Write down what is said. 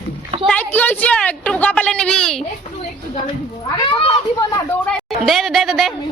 তাই কি হয়েছে, একটু কপালে নিবি। একটু একটু গালে দিব। আরে কোথাও দিব না, দৌড়াই। দে দে দে দে।